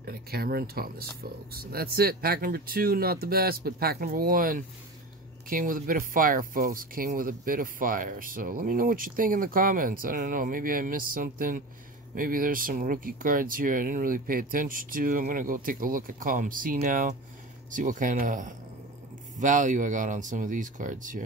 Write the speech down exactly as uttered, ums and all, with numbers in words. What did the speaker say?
And a Cameron Thomas, folks. And that's it. Pack number two, not the best, but pack number one came with a bit of fire, folks. Came with a bit of fire. So let me know what you think in the comments. I don't know. Maybe I missed something. Maybe there's some rookie cards here I didn't really pay attention to. I'm gonna go take a look at C O M C now. See what kind of value I got on some of these cards here.